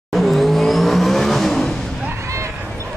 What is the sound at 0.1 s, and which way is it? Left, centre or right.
Vehicle, centre.